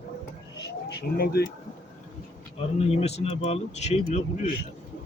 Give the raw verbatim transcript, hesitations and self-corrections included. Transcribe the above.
Normalde arının yemesine bağlı şey bile kuruyor yani.